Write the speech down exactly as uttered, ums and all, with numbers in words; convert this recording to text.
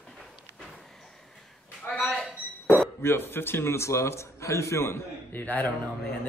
Oh, I got it. We have fifteen minutes left. How you feeling? Dude, I don't know, man.